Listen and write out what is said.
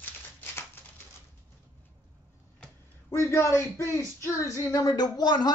We've got a base jersey number to 100.